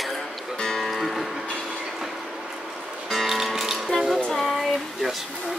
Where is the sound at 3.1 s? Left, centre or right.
Centre.